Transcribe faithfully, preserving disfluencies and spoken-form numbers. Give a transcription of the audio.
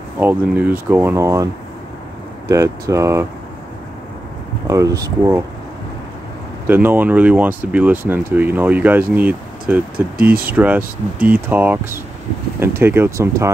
All the news going on that, uh, oh, there's a squirrel, that no one really wants to be listening to. You know, you guys need to, to de-stress, detox, and take out some time.